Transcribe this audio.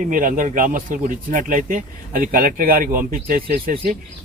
మీరు అందరు గ్రామస్తులు కూడా ఇచ్చినట్లయితే అది కలెక్టర్ గారికి పంపించేసేసేసి.